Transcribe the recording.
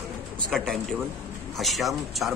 उसका time table आज शाम 4।